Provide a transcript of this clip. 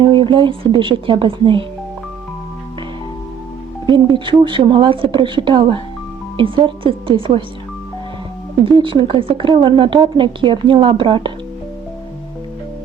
Не уявляю собі життя без неї. Він відчув, що мала це прочитала, і серце стислося. Дівчинка закрила нотатник і обняла брата.